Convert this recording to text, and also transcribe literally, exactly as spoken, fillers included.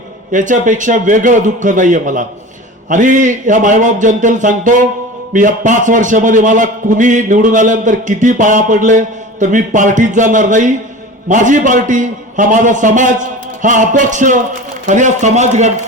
याच्यापेक्षा वेगळं दुःख नाहीये मला. आणि या मायबाप जनतेला सांगतो, मी या पाच वर्षामध्ये मला कुणी निवडून आल्यानंतर किती पाया पडले तर मी पार्टीत जाणार नाही. माझी पार्टी हा माझा समाज, हा अपक्ष आणि या समाज.